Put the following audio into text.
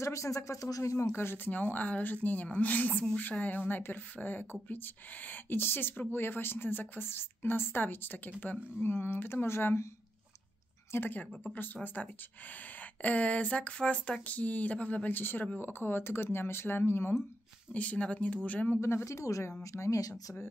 Zrobić ten zakwas to muszę mieć mąkę żytnią, ale żytniej nie mam, więc muszę ją najpierw kupić. I dzisiaj spróbuję właśnie ten zakwas nastawić, tak jakby. Wiadomo, że nie tak jakby, po prostu nastawić. Zakwas taki na pewno będzie się robił około tygodnia, myślę, minimum. Jeśli nawet nie dłużej, mógłby nawet i dłużej, a można i miesiąc sobie.